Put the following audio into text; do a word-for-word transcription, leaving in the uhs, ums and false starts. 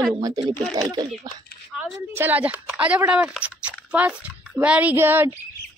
करूंगा तेरी पिटाई करूंगा। चल आजा आजा फटाफट, fast, very good.